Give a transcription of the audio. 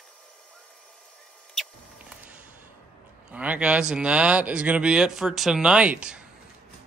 All right, guys, and that is going to be it for tonight.